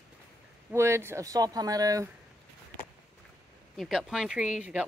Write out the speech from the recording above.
Woods of saw palmetto. You've got pine trees, you've got